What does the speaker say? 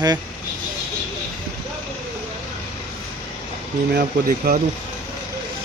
है। ये मैं आपको दिखा दूं।